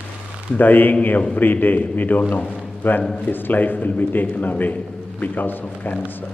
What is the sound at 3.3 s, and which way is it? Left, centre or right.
A man's voice, left.